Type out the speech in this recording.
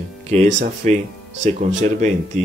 Que esa fe se conserve en ti.